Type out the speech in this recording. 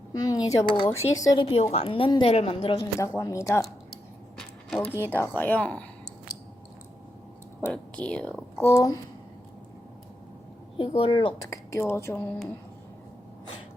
이제 뭐 C-3PO가 앉는 데를 만들어준다고 합니다. 여기다가요. 이걸 끼우고 이거를 어떻게 끼워줘?